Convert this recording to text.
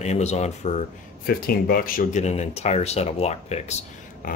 Amazon for 15 bucks, you'll get an entire set of lock picks.